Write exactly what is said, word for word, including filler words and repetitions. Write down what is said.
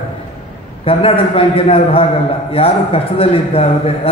ಕರ್ನಾಟಕ ಬ್ಯಾಂಕಿನವರು ಹಾಗಲ್ಲ, ಯಾರು ಕಷ್ಟದಲ್ಲಿದ್ದಾರೆ.